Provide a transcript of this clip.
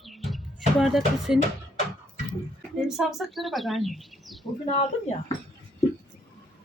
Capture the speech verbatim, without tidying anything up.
Şu bardak da senin. Benim sarımsaklara bak anne. Bugün aldım ya.